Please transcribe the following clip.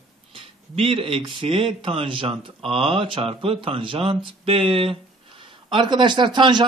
1 eksi tanjant A çarpı tanjant B. Arkadaşlar tanjant